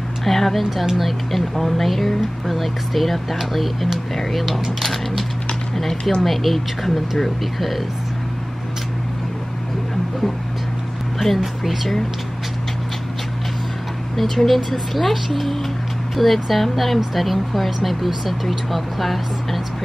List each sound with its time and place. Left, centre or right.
0.2 s a sound: centre
0.7 s speech: centre
4.4 s speech: centre
4.7 s speech: centre
11.1 s speech: centre
14.1 s speech: centre